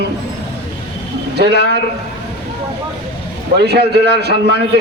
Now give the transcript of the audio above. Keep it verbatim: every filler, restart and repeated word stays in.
জেলার বরিশাল জেলার সম্মানিত।